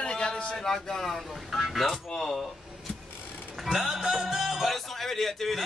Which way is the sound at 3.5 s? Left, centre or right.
Centre.